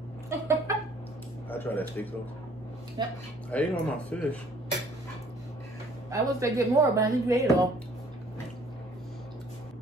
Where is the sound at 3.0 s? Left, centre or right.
Centre.